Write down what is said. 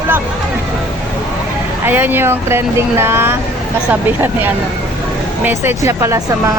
Ayan yung trending na kasabihan ni ano. Message na pala sa mga